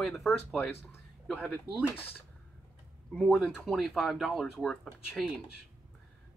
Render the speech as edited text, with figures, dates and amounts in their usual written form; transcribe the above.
In the first place, you'll have at least more than $25 worth of change.